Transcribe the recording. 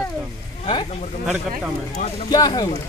है? हरकट्टा में। क्या है वो?